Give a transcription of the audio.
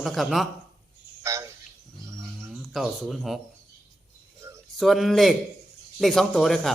นะครับเนาะ 906 ส่วนเลขสองตัวเลยครับ